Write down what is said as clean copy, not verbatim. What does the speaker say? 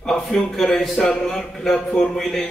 Afyonkarahisarlılar platformu ile.